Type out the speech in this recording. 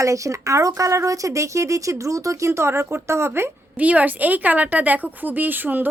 Collection. আরও colour রয়েছে, দেখিয়ে দিচ্ছি, দ্রুত কিন্তু অর্ডার করতে হবে। ভিউয়ার্স, এই কালারটা দেখো খুবই সুন্দর।